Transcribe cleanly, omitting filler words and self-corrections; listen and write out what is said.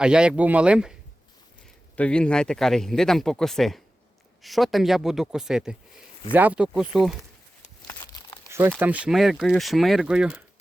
А я як був малим, то він, знаєте, каже, йди там покоси. Що там я буду косити? Взяв ту косу, щось там шмиргаю, шмиргаю.